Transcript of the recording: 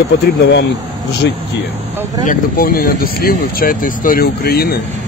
Потрібно вам в житті. Як доповнення до слів, вивчайте історію України.